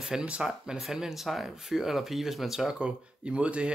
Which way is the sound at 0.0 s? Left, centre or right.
Centre.